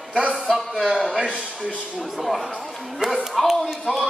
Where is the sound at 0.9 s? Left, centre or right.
Centre.